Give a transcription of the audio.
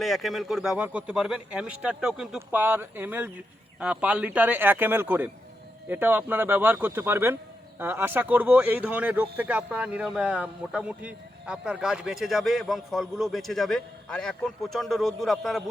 1 ml করে ব্যবহার করতে পারবেন। অ্যামিস্টারটাও কিন্তু পার ml পার লিটারে 1 ml করে, এটাও আপনারা ব্যবহার করতে পারবেন। আশা করব এই ধরনের রোগ থেকে আপনারা মোটামুটি আপনার গাছ বেঁচে যাবে এবং ফলগুলো বেঁচে যাবে। আর এখন প্রচণ্ড রোদ্দুর, আপনারা।